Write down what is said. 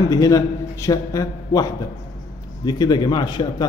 عندي هنا شقة واحدة. دي كده يا جماعة الشقة بتاعت.